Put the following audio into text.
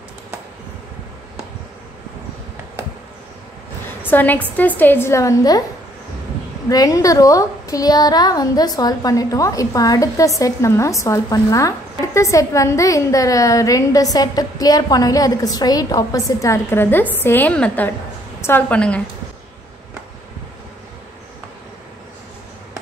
So next ஸ்டேஜில் வந்து ரெண்டு ரோ கிளியராக வந்து சால்வ் பண்ணிட்டோம். இப்போ அடுத்த செட் நம்ம சால்வ் பண்ணலாம். அடுத்த செட் வந்து இந்த ரெண்டு செட் கிளியர் பண்ணோம் இல்லையா, அதுக்கு ஸ்ட்ரைட் ஆப்போசிட்டாக இருக்கிறது same method solve பண்ணுங்கள்.